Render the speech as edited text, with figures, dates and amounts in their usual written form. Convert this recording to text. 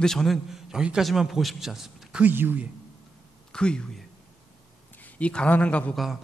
근데 저는 여기까지만 보고 싶지 않습니다. 그 이후에 이 가난한 과부가